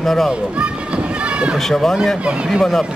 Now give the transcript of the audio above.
Naravo. Opraševanje pa vpliva na.